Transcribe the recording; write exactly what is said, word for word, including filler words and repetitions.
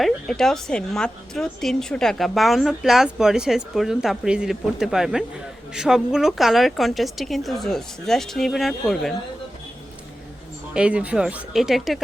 এটাও সেম, মাত্র তিনশো টাকা। বাউন্ন plus body size পর্যন্ত আপনি ইজিলি পড়তে পারবেন। সবগুলো কালার কন্ট্রাস্টই কিন্তু জোস, জাস্ট নেবেন আর পরবেন। এই যে ভিউয়ার্স, এটা একটা।